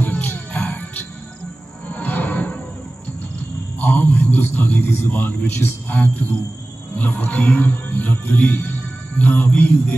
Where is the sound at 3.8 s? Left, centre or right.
Left.